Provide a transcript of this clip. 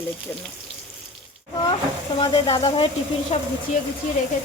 জন্য। তোমাদের দাদা ভাইয়ের টিফিন সব গুছিয়ে গুছিয়ে রেখেছে।